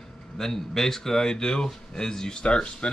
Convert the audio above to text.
Then basically all you do is you start spinning.